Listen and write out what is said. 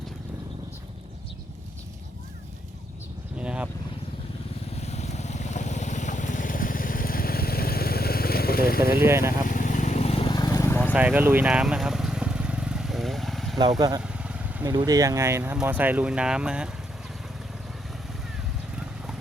นี่นะครับ ก็เดินไปเรื่อยๆนะครับ มอไซค์ก็ลุยน้ำนะครับ โอ้เราก็ ไม่รู้จะยังไงนะครับ มอไซค์ลุยน้ำนะฮะ